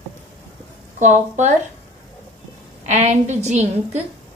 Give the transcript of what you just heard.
Copper and zinc.